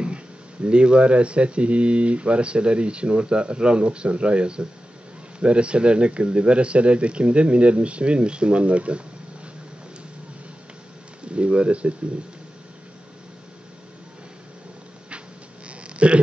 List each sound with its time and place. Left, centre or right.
0.7 s speech: right
11.3 s speech: right
15.9 s a sound: right